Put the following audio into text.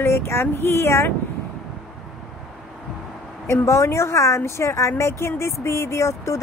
I'm here in Bow, New Hampshire. I'm making this video to